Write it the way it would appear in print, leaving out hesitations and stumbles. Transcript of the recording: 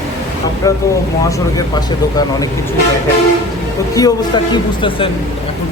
আপনারা তো মহাসড়কের পাশে দোকান, অনেক কিছুই দেখেন, তো কি অবস্থা, কি বুঝতেছেন এখন?